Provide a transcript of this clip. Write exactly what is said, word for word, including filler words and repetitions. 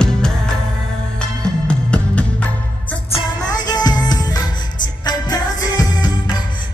처참하게 짓밟혀진.